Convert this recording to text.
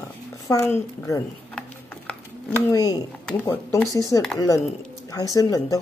放冷，因为如果东西是冷还是冷的。